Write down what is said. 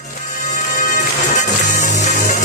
(no speech)